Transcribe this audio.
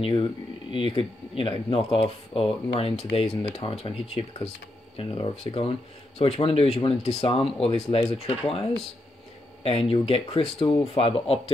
You could, you know, knock off or run into these and the tyrants won't hit you because, you know, they're obviously gone. So what you want to do is you want to disarm all these laser tripwires, and you'll get crystal, fiber optic.